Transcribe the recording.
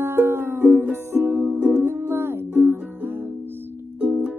Soon we might not last.